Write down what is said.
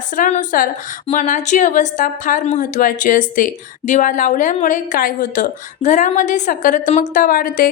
शास्त्रानुसार मनाची अवस्था फार महत्त्वाची असते. दिवा लावल्यामुळे काय होतं? घरामध्ये सकारात्मकता वाढते.